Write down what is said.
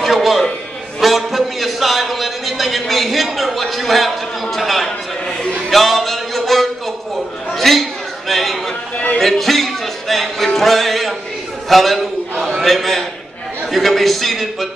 Your word. Lord, put me aside. Don't let anything in me hinder what you have to do tonight. God, let your word go forth. In Jesus' name. In Jesus' name we pray. Hallelujah. Amen. You can be seated, but